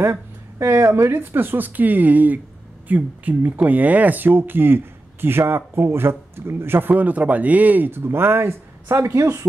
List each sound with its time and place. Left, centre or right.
0.0 s speech: right
6.9 s speech: right